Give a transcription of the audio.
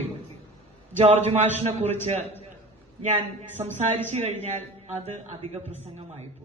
George മാഷിനെ കുറിച്ച് ഞാൻ സംസാരിച്ചു കഴിഞ്ഞാൽ അത് അധിക പ്രസംഗമായി പോകും.